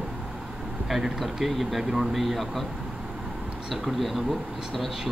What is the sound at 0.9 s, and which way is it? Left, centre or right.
Speech, centre.